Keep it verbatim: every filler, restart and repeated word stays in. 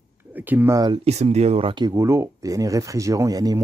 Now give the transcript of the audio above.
كما الاسم ديالو راه كيقولوا يعني réfrigérant، يعني.